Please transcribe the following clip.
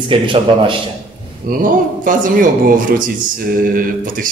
Mickiewicza 12? No, bardzo miło było wrócić po tych